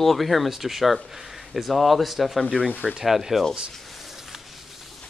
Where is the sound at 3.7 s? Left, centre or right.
Centre.